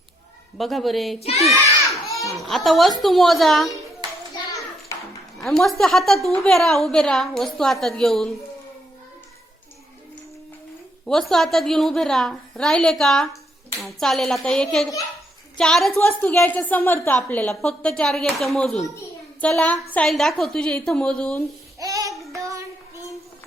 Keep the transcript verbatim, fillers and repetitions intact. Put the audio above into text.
बघा बरे किती. हा, आता वस्तू मोजा आणि मस्त हातात उभे राहा, उभे राहा. वस्तू हातात घेऊन, वस्तू हातात घेऊन उभे राहा. राहिले का? हा, चालेल. आता एक एक चारच वस्तू घ्यायच्या समर्थ आपल्याला, फक्त चार घ्यायच्या मोजून. चला साहिल, दाखव तुझे इथं मोजून. एक, दोन, तीन.